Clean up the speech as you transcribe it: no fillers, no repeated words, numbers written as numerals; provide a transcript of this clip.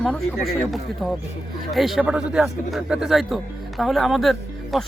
মানুষ অবশ্যই উপকৃত হবে। এই সেবাটা যদি আজকে পেতে যাইতো তাহলে আমাদের কষ্ট।